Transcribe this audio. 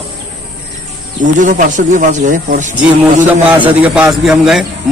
मौजूदा पार्षद के पास गए? जी, मौजूदा पार्षद के पास भी हम गए।